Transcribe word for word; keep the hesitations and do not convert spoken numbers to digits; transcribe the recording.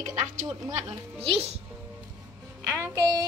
ក្តាស់ជូតមាត់យីអាគេ។